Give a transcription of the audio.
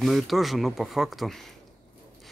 Одно и то же, но по факту.